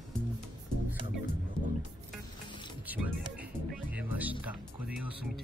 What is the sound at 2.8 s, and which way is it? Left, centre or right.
Music, centre.